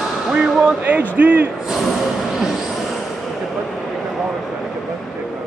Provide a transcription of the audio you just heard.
We want HD!